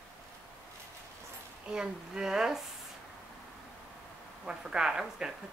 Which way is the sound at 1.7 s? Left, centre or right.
Centre.